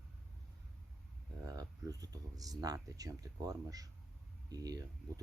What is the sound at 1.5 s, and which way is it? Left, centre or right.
Speech, right.